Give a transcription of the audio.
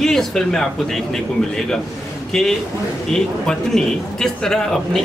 ये इस फिल्म में आपको देखने को मिलेगा कि एक पत्नी किस तरह अपने।